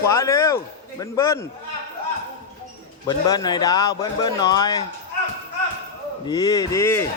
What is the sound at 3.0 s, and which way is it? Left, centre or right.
A man's voice, centre.